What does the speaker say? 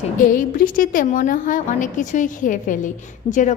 এই বৃষ্টিতে মনে হয় অনেক কিছুই খেয়ে ফেলি, যেরকম।